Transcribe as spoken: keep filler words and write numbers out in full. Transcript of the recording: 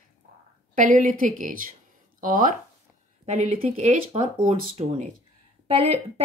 Paleolithic age और Paleolithic age और old stone age. पहले।